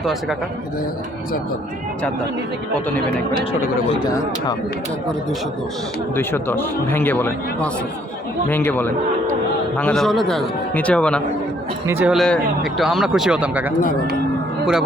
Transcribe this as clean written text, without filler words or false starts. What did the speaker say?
তো আছে কাকা? এটা চার দাঁত। চার দাঁত। কত নেবেন একবারে ছোট করে বলেন। এটা? হ্যাঁ। একবারে 210। 210। ভেঙ্গে বলেন। 5,000। ভেঙ্গে বলেন। ভাঙা দাও। 200 হলে দেওয়া যাবে। নিচে হবে না? নিচে হলে একটু আমরা খুশি হতাম কাকা। না বাবা। পুরা।